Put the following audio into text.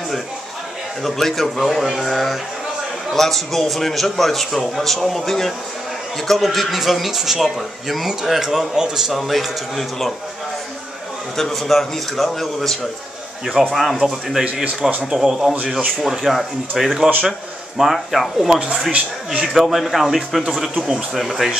En dat bleek ook wel. En de laatste goal van hun is ook buitenspel. Maar dat zijn allemaal dingen. Je kan op dit niveau niet verslappen. Je moet er gewoon altijd staan 90 minuten lang. Dat hebben we vandaag niet gedaan, heel de wedstrijd. Je gaf aan dat het in deze eerste klasse dan toch wel wat anders is dan vorig jaar in die tweede klasse. Maar ja, ondanks het verlies, je ziet wel, neem ik aan, lichtpunten voor de toekomst met deze.